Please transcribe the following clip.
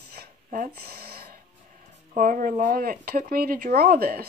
That's however long it took me to draw this.